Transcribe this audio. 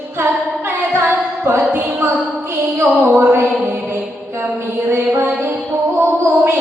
ഹക്കതാൽ പതിമക്കിയോറെ വെക്കമിറവനിൽ പോകുമേ.